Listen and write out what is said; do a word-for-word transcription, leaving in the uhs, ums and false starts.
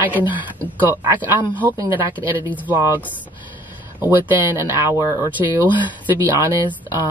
I can go, I, I'm hoping that I could edit these vlogs within an hour or two, to be honest. Um,